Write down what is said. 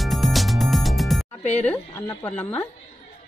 నా పేరు అన్నపూర్ణమ్మ.